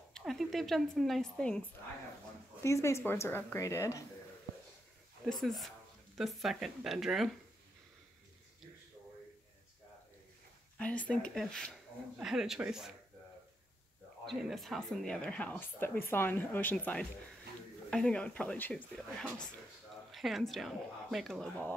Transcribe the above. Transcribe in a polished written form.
I think they've done some nice things. These baseboards are upgraded. This is the second bedroom. I just think if I had a choice between this house and the other house that we saw in Oceanside, I think I would probably choose the other house. Hands down. Make a lowball.